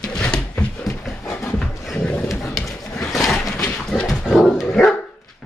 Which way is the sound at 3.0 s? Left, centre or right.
Centre.